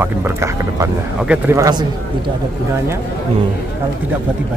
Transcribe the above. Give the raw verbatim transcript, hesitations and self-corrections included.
Makin berkah ke depannya. Oke, terima kasih. Tidak ada gunanya hmm. kalau tidak buat ibadah.